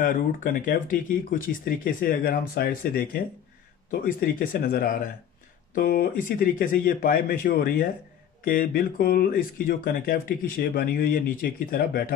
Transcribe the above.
Root concavity की, कुछ इस तरीके से अगर हम साइड से देखें तो इस तरीके से नज़र आ रहा है। तो इसी तरीके से ये पाइप में शो हो रही है कि बिल्कुल इसकी जो कनकेविटी की शेप बनी हुई है नीचे की तरफ बैठा।